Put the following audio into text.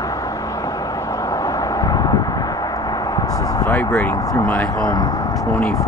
This is vibrating through my home 24.